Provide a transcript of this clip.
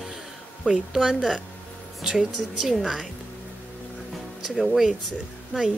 尾端的垂直进来这个位置，那一。